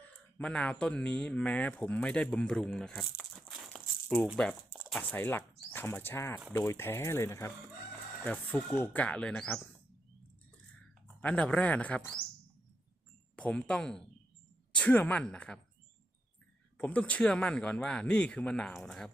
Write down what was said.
มะนาวต้นนี้แม้ผมไม่ได้บำรุงนะครับ ปลูกแบบอาศัยหลักธรรมชาติโดยแท้เลยนะครับ แบบฟุกุโอกะเลยนะครับ อันดับแรกนะครับ ผมต้องเชื่อมั่นนะครับ ผมต้องเชื่อมั่นก่อนว่านี่คือมะนาวนะครับ